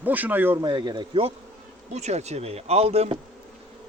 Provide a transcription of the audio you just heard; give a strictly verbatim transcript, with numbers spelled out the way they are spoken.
Boşuna yormaya gerek yok. Bu çerçeveyi aldım.